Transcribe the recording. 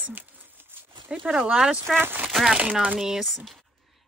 They put a lot of strap wrapping on these.